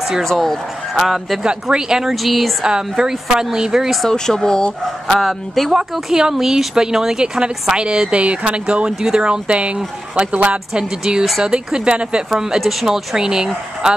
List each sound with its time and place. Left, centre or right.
0.2 s speech: centre
1.0 s speech: centre
1.4 s speech: right
2.2 s speech: centre
2.6 s speech: centre
4.1 s speech: centre
5.1 s speech: centre
5.7 s speech: centre; by 10.6 s right
10.7 s speech: right